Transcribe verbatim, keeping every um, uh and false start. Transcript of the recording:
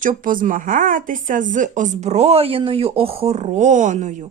Щоб позмагатися з озброєною охороною.